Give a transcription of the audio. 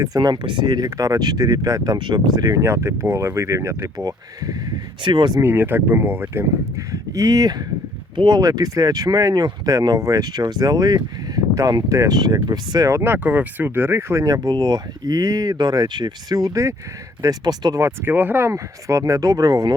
Це нам посіять гектара 4-5, там, щоб зрівняти поле, вирівняти по сівозміні, так би мовити. І поле після ячменю, те нове, що взяли, там теж якби все однакове, всюди рихлення було. І, до речі, всюди десь по 120 кг складне добриво.